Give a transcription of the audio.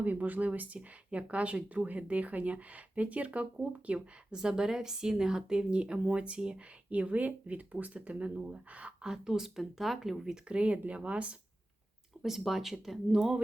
Можливості, як кажуть, друге дихання. П'ятірка кубків забере всі негативні емоції, і ви відпустите минуле. А туз пентаклів відкриє для вас, ось бачите, новий.